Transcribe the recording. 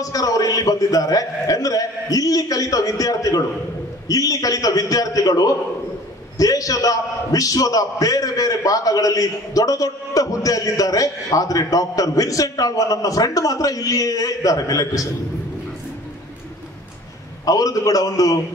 ಅವರು ಇಲ್ಲಿ ಬಂದಿದ್ದಾರೆ. ಅಂದ್ರೆ ಇಲ್ಲಿ ಕಲಿತ ವಿದ್ಯಾರ್ಥಿಗಳು ದೇಶದ, ವಿಶ್ವದ ಬೇರೆ ಬೇರೆ ಭಾಗಗಳಲ್ಲಿ ದೊಡ್ಡ ದೊಡ್ಡ ಹುದ್ದೆಯಲ್ಲಿದ್ದಾರೆ. ಆದ್ರೆ ಡಾಕ್ಟರ್ ವಿನ್ಸೆಂಟ್ ಆಳ್ವ ನನ್ನ ಫ್ರೆಂಡ್ ಮಾತ್ರ ಇಲ್ಲಿಯೇ ಇದ್ದಾರೆ ಮಿಲಾಗ್ರಿಸ್ ಅಲ್ಲಿ. ಅವರದ್ದು ಕೂಡ ಒಂದು.